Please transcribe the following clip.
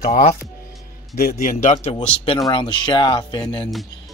Off, the inductor will spin around the shaft and then